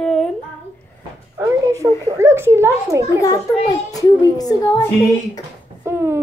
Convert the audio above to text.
Oh, they're so cute. Look, she loves me. We got them like 2 weeks ago, I think.